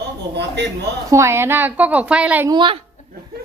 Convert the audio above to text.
บ่หอเต้นบ่ หวยอะนะก็กอกไฟไล่งัว